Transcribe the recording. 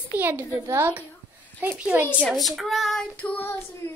This is the end of the vlog. Hope you enjoyed. Please subscribe to us.